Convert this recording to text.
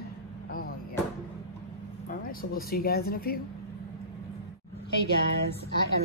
Oh yeah. All right, so we'll see you guys in a few. Hey guys, I am